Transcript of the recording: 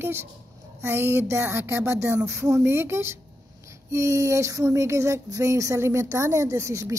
Aí acaba dando formigas e as formigas vêm se alimentar, né, desses